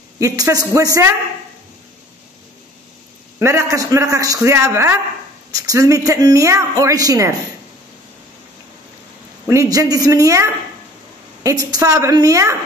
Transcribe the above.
Yeṭṭef aseggas-a, mara qa-c di 4, teṭṭfed 120,000. Wenni yeǧǧan di 8, iteṭṭef 400.